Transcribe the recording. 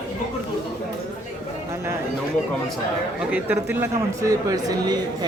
അല്ല. No more comments on that. Okay, ഇത്തരത്തിലുള്ള comments personally.